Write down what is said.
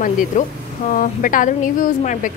ಬಂದಿದ್ರು. ಬಟ್ ಆದರೂ ನೀವು ಯೂಸ್ ಮಾಡಬೇಕು.